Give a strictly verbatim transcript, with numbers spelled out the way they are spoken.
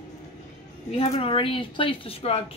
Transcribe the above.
If you haven't already, please subscribe.